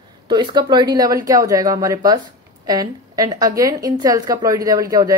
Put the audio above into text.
तो इसका ploidy level क्या हो जाएगा हमारे पास, N, and again in sales का प्लॉइडी लेवल क्या हो जाएगा?